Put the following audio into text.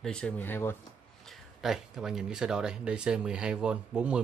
DC 12V. Đây các bạn nhìn cái sơ đồ đây, DC 12V 40.